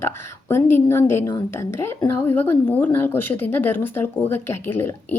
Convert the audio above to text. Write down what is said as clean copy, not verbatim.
ಒಂದು ಇನ್ನೊಂದೇನು ಅಂತಂದರೆ, ನಾವು ಇವಾಗ ಒಂದು 3-4 ವರ್ಷದಿಂದ ಧರ್ಮಸ್ಥಳಕ್ಕೆ ಹೋಗೋಕ್ಕೆ ಆಗಿರಲಿಲ್ಲ.